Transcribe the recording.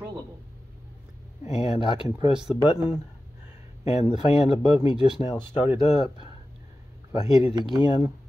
And I can press the button and the fan above me just now started up. If I hit it again,